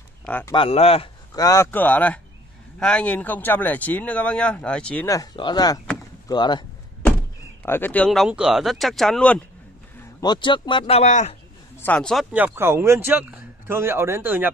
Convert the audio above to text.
Đấy, bản là cửa này 2009 đấy các bác nhá. Đấy, 9 này, rõ ràng. Cửa này. Đấy, cái tiếng đóng cửa rất chắc chắn luôn. Một chiếc Mazda 3 sản xuất nhập khẩu nguyên chiếc, thương hiệu đến từ Nhật.